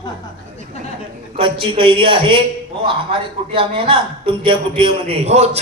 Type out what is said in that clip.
कच्ची कैरी आहे? हो, हमारे कुटिया में है ना. तुमच्या कुटियामध्ये? हो.